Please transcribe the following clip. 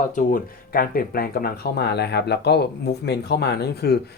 Fortune การเปลี่ยนแปลงกำลังเข้ามาแล้วครับ แล้วก็ movement เข้ามานั่นคือ